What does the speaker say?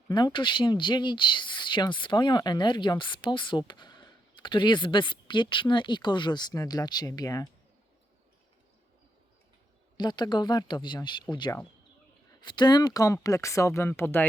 Nauczysz się dzielić się swoją energią w sposób, który jest bezpieczny i korzystny dla ciebie. Dlatego warto wziąć udział w tym kompleksowym podejściu.